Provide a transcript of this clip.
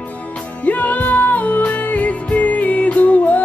You'll always be the one.